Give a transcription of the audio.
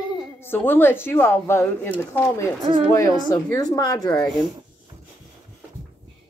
So we'll let you all vote in the comments as well. So here's my dragon.